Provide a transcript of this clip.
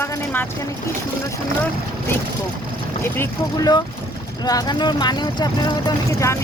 বাগানের মাঝখানে কি সুন্দর সুন্দর বৃক্ষ। এই বৃক্ষগুলো লাগানোর মানে হচ্ছে, আপনারা হয়তো অনেকে জানেন।